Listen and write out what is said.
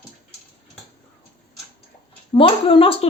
Моркви у нас тут.